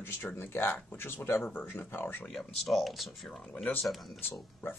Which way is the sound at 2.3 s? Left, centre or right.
Centre.